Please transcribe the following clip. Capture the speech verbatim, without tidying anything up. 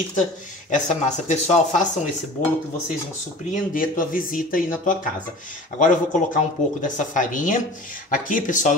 Essa massa. Pessoal, façam esse bolo que vocês vão surpreender a tua visita aí na tua casa. Agora eu vou colocar um pouco dessa farinha. Aqui, pessoal,